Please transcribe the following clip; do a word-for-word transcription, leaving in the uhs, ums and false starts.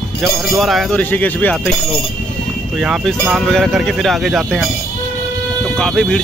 जब हरिद्वार आए तो ऋषिकेश भी आते हैं लोग, तो यहाँ पे स्नान वगैरह करके फिर आगे जाते हैं। तो काफ़ी भीड़।